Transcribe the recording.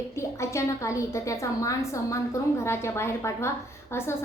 व्यक्ती अचानक आली तर त्याचा मान सन्मान करून घराच्या बाहेर पाठवा असं.